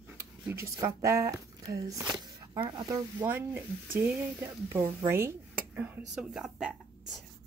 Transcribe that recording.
We just got that because our other one did break, so we got that.